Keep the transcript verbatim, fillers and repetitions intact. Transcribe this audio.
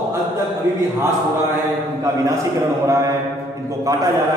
हद तक अभी भी ह्रास हो रहा है, इनका विनाशीकरण हो रहा है, इनको काटा जा रहा है।